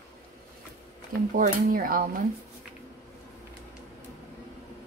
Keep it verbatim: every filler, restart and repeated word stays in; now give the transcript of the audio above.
You can pour in your almond.